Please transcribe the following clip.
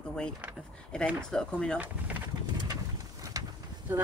The week of events that are coming up. So